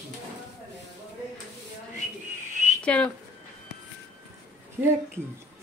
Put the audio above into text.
चलो।